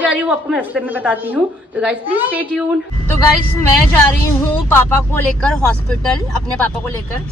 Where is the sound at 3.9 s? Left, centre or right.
Centre.